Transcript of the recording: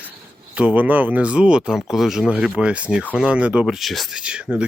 То вона внизу, там, коли вже нагрібає сніг, вона не добре чистить. Не до